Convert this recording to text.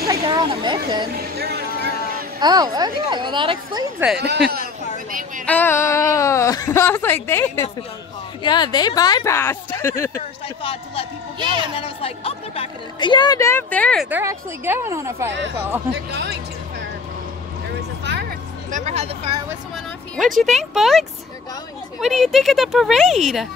Like they're on a mission. They're on a fire. Oh, okay. Well, that explains it. Oh, I was like, they bypassed. First, I thought to let people go, and then I was like, oh, they're back in. Yeah, no, they're actually going on a fire call. They're going to the fire call. There was a fire. Remember how the fire whistle went off here? What'd you think, Bugs? They're going to. What do you think of the parade?